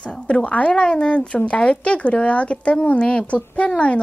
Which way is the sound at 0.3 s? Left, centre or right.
Left.